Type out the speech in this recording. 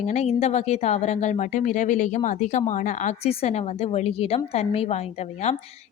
இந்த வகை தாவரங்கள் மட்டும் இரவிலேயும் அதிகமான ஆக்சிஜனை வந்து வெளியிடும் தன்மை வாய்ந்தவையாம்.